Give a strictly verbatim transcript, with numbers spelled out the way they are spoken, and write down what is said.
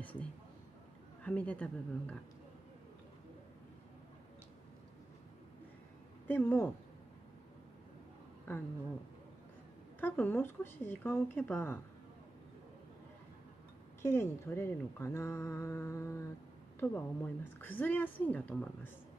ですね。はみ出た部分が。でもあの多分もう少し時間を置けば綺麗に取れるのかなとは思います。崩れやすいんだと思います。